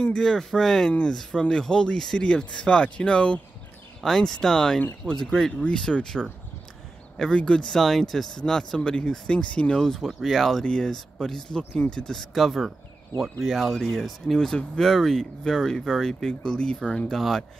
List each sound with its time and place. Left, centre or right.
0.2 s speech: centre
1.4 s speech: centre
4.0 s speech: centre
7.3 s speech: left
7.7 s speech: centre; by 9.8 s left
9.9 s speech: centre
10.6 s speech: centre
11.5 s speech: left
12.1 s speech: centre
12.4 s speech: centre; by 17.0 s left
17.1 s speech: centre